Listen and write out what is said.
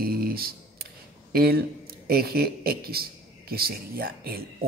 El eje X, que sería el